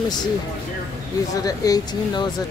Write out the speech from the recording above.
Let me see. These are the 18, those are